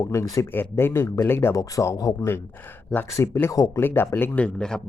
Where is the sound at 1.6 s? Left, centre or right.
Left.